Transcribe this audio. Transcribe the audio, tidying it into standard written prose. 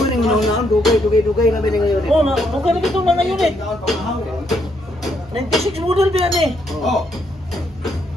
Ning naon dugay dugay dugay na ba ngayon? Oh, na dugay na bitaw na ngayon eh. 96 model ba ni? Oh.